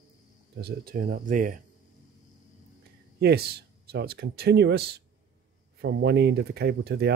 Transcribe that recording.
Does it turn up there? Yes, so it's continuous from one end of the cable to the